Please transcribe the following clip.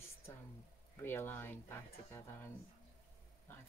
Realign back together, and I